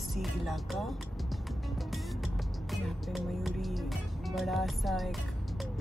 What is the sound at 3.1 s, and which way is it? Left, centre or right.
Speech, centre.